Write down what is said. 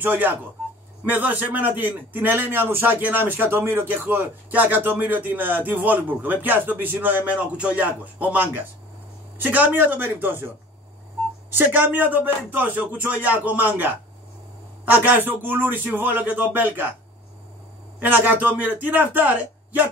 Κουτσολιάκο. Με δώσει εμένα την Ελένη Ανουσάκη 1,5 εκατομμύριο και 1 εκατομμύριο την Βόλφσμπουργκ. Με πιάσει τον πισινό εμένα ο Κουτσολιάκος, ο μάγκας. Σε καμία των περιπτώσεων. Σε καμία των περιπτώσεων, Κουτσολιάκο μάγκα. Θα κάνεις τον Κουλούρη συμβόλαιο και τον Μπέλκα. 1 εκατομμύριο. Τι είναι αυτά ρε. Για